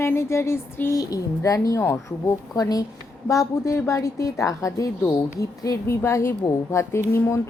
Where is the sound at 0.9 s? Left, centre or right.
Left.